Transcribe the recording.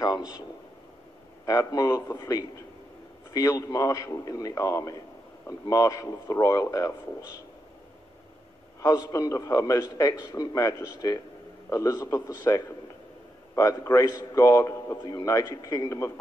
Council, Admiral of the Fleet, Field Marshal in the Army, and Marshal of the Royal Air Force. Husband of Her Most Excellent Majesty Elizabeth II, by the grace of God of the United Kingdom of